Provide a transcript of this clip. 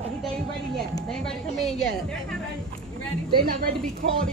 They ain't ready yet. They ain't ready to come in yet. They not ready to be called.